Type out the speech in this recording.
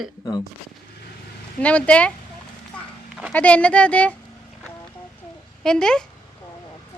എന്നാ മുത്തേ, അത് എന്നതാ? അത് എന്ത്?